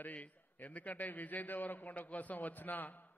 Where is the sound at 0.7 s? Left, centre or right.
Left.